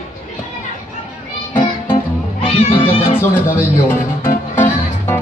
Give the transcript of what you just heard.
Tipica canzone da veglione.